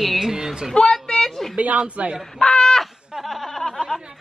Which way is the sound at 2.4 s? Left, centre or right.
Left.